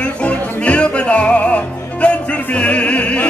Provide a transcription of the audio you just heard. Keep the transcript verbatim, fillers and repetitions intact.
Folgt mir beinahe, denn für mich.